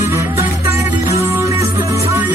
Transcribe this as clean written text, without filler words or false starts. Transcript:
Dr. Eddie Mr.